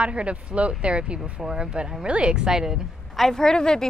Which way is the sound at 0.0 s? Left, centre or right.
Right.